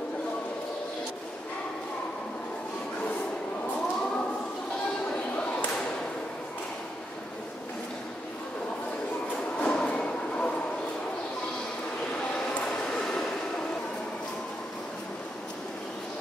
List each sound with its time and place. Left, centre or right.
9.6 s train: centre
12.9 s train: centre